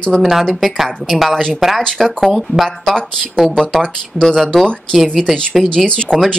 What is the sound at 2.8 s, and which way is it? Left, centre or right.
Speech, centre.